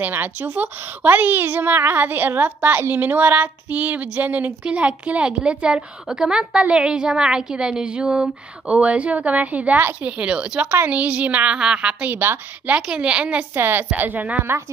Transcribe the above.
زي ما تشوفوا. وهذه هي يا جماعة هذه الربطة اللي من ورا كثير بتجنن، كلها كلها glitter، وكمان تطلع يا جماعة كذا نجوم. وشوفوا كمان حذاء كثير حلو. أتوقع انه يجي معها حقيبة، لكن لأن استأجرناها ما.